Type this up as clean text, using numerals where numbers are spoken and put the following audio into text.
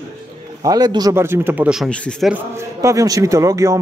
Ale dużo bardziej mi to podeszło niż Sisters. Bawią się mitologią.